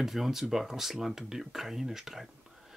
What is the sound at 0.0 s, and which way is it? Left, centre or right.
Speech, centre.